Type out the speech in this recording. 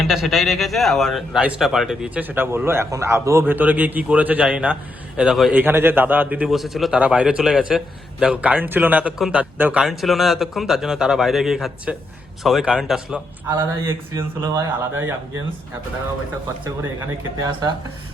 সেটাই রেখেছে, আবার রাইসটা পাল্টে দিয়েছে, সেটা বললো। এখন আদৌ ভেতরে গিয়ে কি করেছে জানি না। এ দেখো, এখানে যে দাদা আর দিদি বসেছিল তারা বাইরে চলে গেছে। দেখো কারেন্ট ছিল না এতক্ষণ, দেখো কারেন্ট ছিল না এতক্ষণ, তার জন্য তারা বাইরে গিয়ে খাচ্ছে। সবাই কারেন্ট আসলো। আলাদাই এক্সপিরিয়েন্স হলো ভাই, আলাদাই অ্যাম্বিয়েন্স। এত টাকা পয়সা খরচা করে এখানে খেতে আসা।